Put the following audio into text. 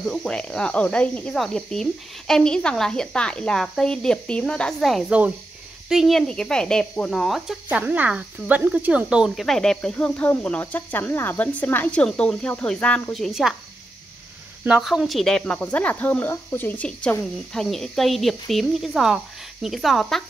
Hữu của ở đây những cái giò điệp tím. Em nghĩ rằng là hiện tại là cây điệp tím nó đã rẻ rồi. Tuy nhiên thì cái vẻ đẹp của nó chắc chắn là vẫn cứ trường tồn, cái vẻ đẹp, cái hương thơm của nó chắc chắn là vẫn sẽ mãi trường tồn theo thời gian cô chú anh chị ạ. Nó không chỉ đẹp mà còn rất là thơm nữa. Cô chú anh chị trồng thành những cây điệp tím, những cái giò tắc.